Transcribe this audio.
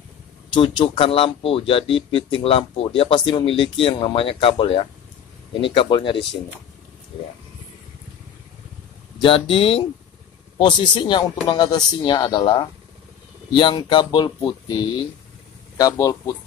Cucukan lampu, jadi fitting lampu. Dia pasti memiliki yang namanya kabel ya. Ini kabelnya di sini. Ya. Jadi posisinya untuk mengatasinya adalah yang kabel putih.